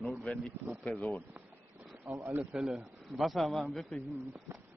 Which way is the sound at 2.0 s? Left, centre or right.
Right.